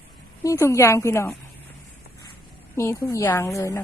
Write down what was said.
มีทุกอย่างพี่น้อง มีทุกอย่างเลยนะ